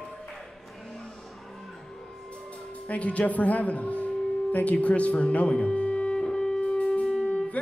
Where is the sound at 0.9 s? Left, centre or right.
Centre.